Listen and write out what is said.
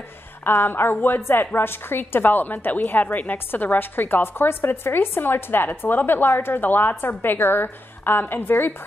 Our Woods at Rush Creek development that we had right next to the Rush Creek Golf Course, but it's very similar to that. It's a little bit larger, the lots are bigger, and very